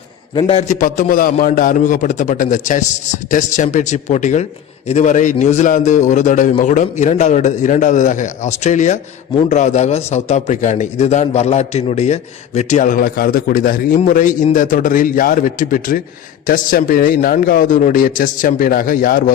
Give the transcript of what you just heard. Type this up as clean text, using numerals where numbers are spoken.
2019ஆம் ஆண்டு அறிமுகப்படுத்தப்பட்ட இந்த டெஸ்ட் சாம்பியன்ஷிப் போட்டிகள் இதுவரை நியூசிலாந்து ஒரு தடவை மகுடம், இரண்டாவதாக ஆஸ்திரேலியா, மூன்றாவதாக சவுத் ஆப்பிரிக்கா அணி. இதுதான் வரலாற்றினுடைய வெற்றியாளர்களாக கருதக்கூடியதாக இருக்கு. இம்முறை இந்த தொடரில் யார் வெற்றி பெற்று டெஸ்ட் சாம்பியனை நான்காவதுடைய டெஸ்ட் சாம்பியனாக யார்